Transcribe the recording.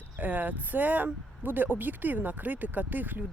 Це буде об'єктивна критика тих людей.